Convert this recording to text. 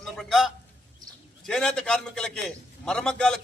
సందర్భంగా చేనేత కార్మికులకి మరమగ్గాల.